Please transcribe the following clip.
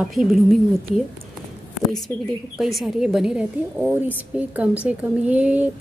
काफ़ी ब्लूमिंग होती है। तो इस पर भी देखो कई सारे ये बने रहते हैं और इस पर कम से कम ये।